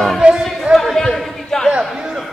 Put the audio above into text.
Everything. Yeah, beautiful.